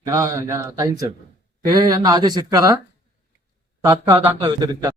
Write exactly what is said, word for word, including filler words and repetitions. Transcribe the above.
या- या ताईंचं, ते यांना आदेशित करा, तात्काळ दाखला वितरित करा.